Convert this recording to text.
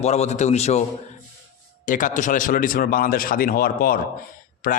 পরবর্তীতে 1971 সালের 16 ডিসেম্বর বাংলাদেশ স্বাধীন হওয়ার পর প্রায়।